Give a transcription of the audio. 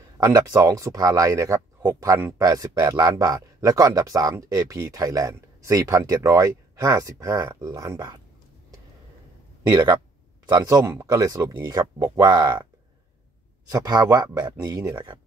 อันดับ 2 ศุภาลัยนะครับ 6,088 ล้านบาท และก็อันดับ 3 AP Thailand 4,755 ล้านบาท นี่แหละครับสารส้มก็เลยสรุปอย่างนี้ครับ บอกว่า สภาวะแบบนี้เนี่ยนะครับ